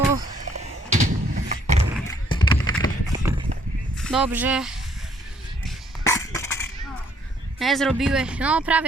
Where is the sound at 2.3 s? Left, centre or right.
Centre.